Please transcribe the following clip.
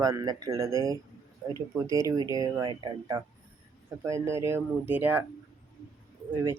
വന്നിട്ടുള്ളത് ഒരു പുതിയൊരു വീഡിയോയുമായിട്ടാണ് കേട്ടോ. അപ്പോൾ ഇന്നൊരു മുതിര.